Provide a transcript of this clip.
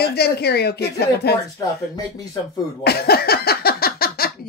You've done karaoke a Get to the couple times. important stuff and make me some food, woman.